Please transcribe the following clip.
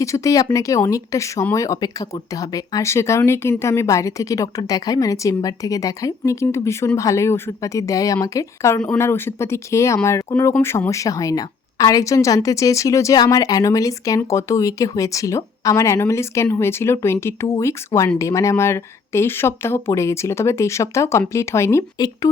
কিছুতেই আপনাকে অনেকটা সময় অপেক্ষা করতে হবে। আর সে কারণেই কিন্তু আমি বাইরে থেকে ডক্টর দেখাই, মানে চেম্বার থেকে দেখাই। উনি কিন্তু ভীষণ ভালোই ওষুধপাতি দেয় আমাকে, কারণ ওনার ওষুধপাতি খেয়ে আমার কোনো রকম সমস্যা হয় না। আরেকজন জানতে চেয়েছিল যে আমার অ্যানোমালি স্ক্যান কত উইকে হয়েছিল। আমার অ্যানোমালি স্ক্যান হয়েছিল 22 উইকস 1 ডে, মানে আমার 23 সপ্তাহ পড়ে গেছিলো, তবে 23 সপ্তাহ কমপ্লিট হয়নি, একটু।